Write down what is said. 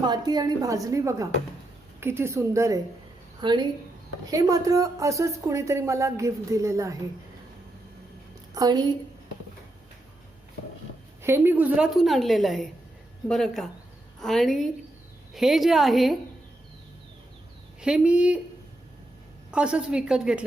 माती आणि भाजणी बघा किती सुंदर आहे. आणि हे मात्र असंच कोणीतरी मला गिफ्ट दिलेलं आहे. आणि हे मी गुजरातहून आणलेलं आहे बरं का. आणि हे जे आहे हे मी असंच विकत घेतलं.